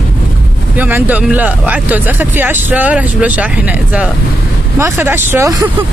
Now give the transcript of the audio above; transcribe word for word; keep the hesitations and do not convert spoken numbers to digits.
اليوم عنده املاء، وعدته إذا اخذ فيه عشرة راح أجيب له شاحنة، إذا ما اخذ عشرة.